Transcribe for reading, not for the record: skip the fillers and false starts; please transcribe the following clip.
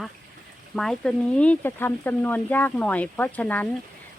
ไม้ตัวนี้จะทำจำนวนยากหน่อย เพราะฉะนั้น